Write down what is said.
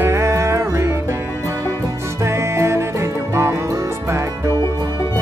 Marry me, standing in your mama's back door.